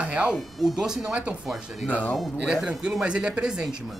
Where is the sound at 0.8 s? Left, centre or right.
Centre.